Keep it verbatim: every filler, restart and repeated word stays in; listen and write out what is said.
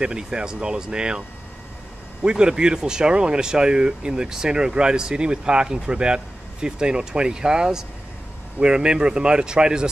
seventy thousand dollars now. We've got a beautiful showroom I'm going to show you in the centre of Greater Sydney with parking for about fifteen or twenty cars. We're a member of the Motor Traders.